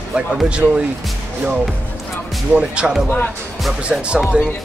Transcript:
Like originally, you know, you want to try to like represent something.